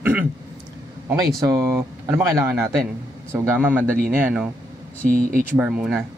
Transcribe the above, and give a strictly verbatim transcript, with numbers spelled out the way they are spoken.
Okay, so ano ba kailangan natin? So gamma, madali na yan, no? Si H bar muna.